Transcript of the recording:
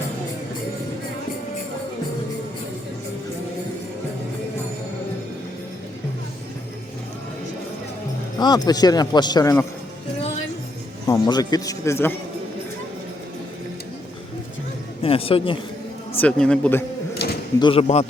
А, от вечірня площа ринок. О, може, квіточки десь взяв? Ні, сьогодні не буде дуже багато.